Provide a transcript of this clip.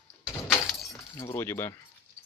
Вроде бы.